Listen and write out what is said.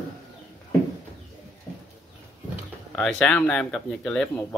Rồi sáng hôm nay em cập nhật clip một.